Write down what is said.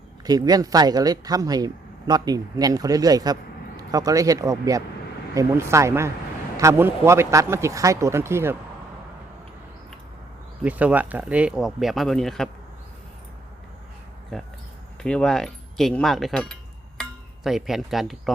ถืกเวียนซ้ายก็เลยทำให้น็อตนี่แน่นเข้าเรื่อยๆครับ เขาก็เลยเฮ็ดออกแบบให้หมุนซ้ายมา ถ้าหมุนขวาไปตัดมันสิคลายตัวทันทีครับ วิศวะก็เลยออกแบบมาแบบนี้นะครับ ก็ถือว่าเก่งมากเลยครับ ใส่แผนการถูกต้อง